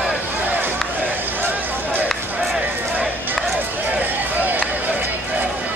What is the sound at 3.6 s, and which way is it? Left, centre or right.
Run, right.